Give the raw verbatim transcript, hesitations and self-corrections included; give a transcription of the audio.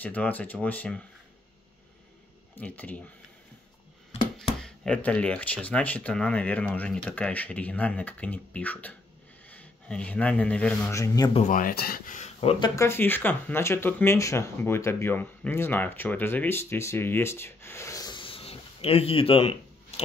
двадцать восемь и три. Это легче. Значит, она, наверное, уже не такая уж оригинальная, как они пишут. Оригинальной, наверное, уже не бывает. Вот такая фишка. Значит, тут меньше будет объем. Не знаю, от чего это зависит. Если есть какие-то